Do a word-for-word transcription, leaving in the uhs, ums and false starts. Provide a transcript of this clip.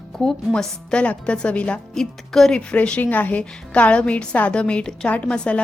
खूप मस्त लागतं चवीला, इतकं रिफ्रेशिंग आहे. काळं मीठ, साधं मीठ, चाट मसाला.